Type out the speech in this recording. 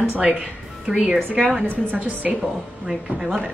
Like 3 years ago, and it's been such a staple. Like, I love it.